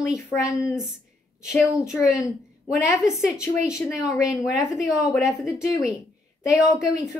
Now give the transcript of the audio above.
Friends, children, whatever situation they are in, wherever they are, whatever they're doing, they are going through.